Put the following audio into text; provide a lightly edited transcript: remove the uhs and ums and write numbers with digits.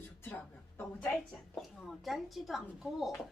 좋더라고요. 너무 짧지 않게. 짧지도 않고.